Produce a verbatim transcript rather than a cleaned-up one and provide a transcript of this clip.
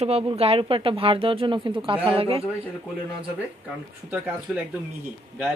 বাবুর গায়ের উপর একটা ভার দেওয়ার জন্য কিন্তু কাঁথা লাগে। গায়ে দেওয়া যাবে, সেটা কোলে নেওয়া যাবে, কারণ সুতার কাজগুলো একদম মিহি, গায়ে।